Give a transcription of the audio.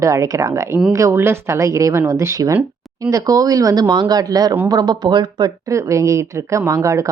அழைக்கிறாங்க. இங்கே உள்ள ஸ்தல இறைவன் வந்து சிவன். இந்த கோவில் வந்து மாங்காட்டில் ரொம்ப ரொம்ப புகழ்பெற்று விளங்கிக்கிட்டு இருக்க மாங்காடு.